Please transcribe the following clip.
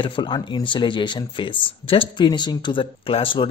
Careful on initialization phase. Just finishing to the ClassLoader